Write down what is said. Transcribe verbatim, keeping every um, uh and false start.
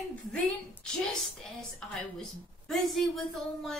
And then just as I was busy with all my